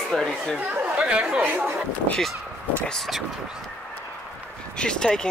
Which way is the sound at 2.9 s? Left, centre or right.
Centre.